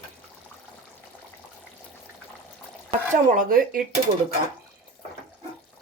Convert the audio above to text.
പച്ചമുളക് ഇട്ട് കൊടുക്കാം.